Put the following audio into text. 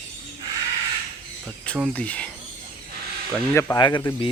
பச்சோந்தி கொஞ்சம் பார்க்குறதுக்கு.